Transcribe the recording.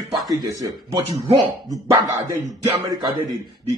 Package yourself. But you run, you bagger, then you dey America, then they.